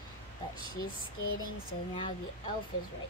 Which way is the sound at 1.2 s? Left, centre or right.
Left.